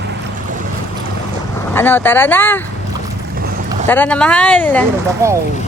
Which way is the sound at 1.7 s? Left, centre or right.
Centre.